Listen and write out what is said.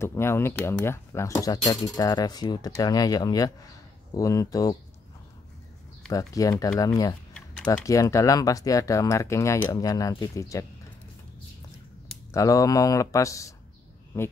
Bentuknya unik ya Om ya. Langsung saja kita review detailnya ya Om ya. Untuk bagian dalamnya, bagian dalam pasti ada markingnya ya Om ya, nanti dicek. Kalau mau ngelepas mic.